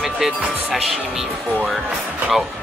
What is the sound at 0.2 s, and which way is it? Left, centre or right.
Speech, centre.